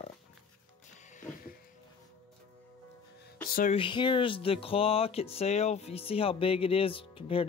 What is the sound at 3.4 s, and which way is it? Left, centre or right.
Speech, left.